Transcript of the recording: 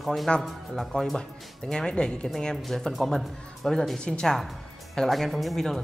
Core i5 hay là Core i7? Thì anh em hãy để ý kiến anh em dưới phần comment. Và bây giờ thì xin chào, hẹn gặp lại anh em trong những video lần.